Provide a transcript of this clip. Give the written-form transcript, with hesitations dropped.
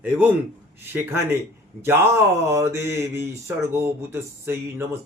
এবং সেখানে যা দেবী সর্বভূতস্যৈ।